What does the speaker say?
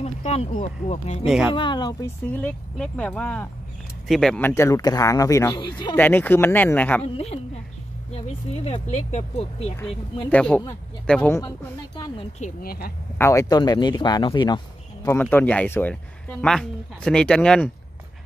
มันก้านอวบอวบไงไม่ใช่ว่าเราไปซื้อเล็กเล็กแบบว่า ที่แบบมันจะหลุดกระถางเนาะพี่เนาะแต่นี่คือมันแน่นนะครับ มันแน่นค่ะ อย่าไปซื้อแบบเล็กแบบปวกเปียกเลยค่ะเหมือนเข็มอ่ะ แต่ผม บางคนได้ก้านเหมือนเข็มไงคะ เอาไอ้ต้นแบบนี้ดีกว่าเนาะพี่เนาะเพราะมันต้นใหญ่สวย มา เสน่ห์จันเงิน.